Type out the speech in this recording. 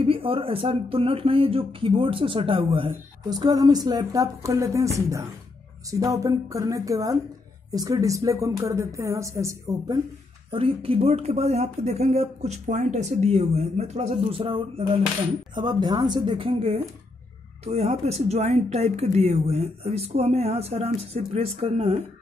भी और ऐसा तो नट नहीं है जो कीबोर्ड से सटा हुआ है। उसके बाद हम इस लैपटॉप को कर लेते हैं सीधा। सीधा ओपन करने के बाद इसके डिस्प्ले को हम कर देते हैं यहाँ से ऐसे ओपन। और ये कीबोर्ड के बाद यहाँ पे देखेंगे आप कुछ पॉइंट ऐसे दिए हुए हैं। मैं थोड़ा सा दूसरा और लगा लेता हूँ। अब आप ध्यान से देखेंगे तो यहाँ पे ऐसे ज्वाइंट टाइप के दिए हुए हैं। अब इसको हमें यहाँ से आराम से प्रेस करना है।